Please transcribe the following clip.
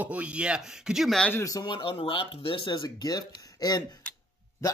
yeah. Could you imagine if someone unwrapped this as a gift and the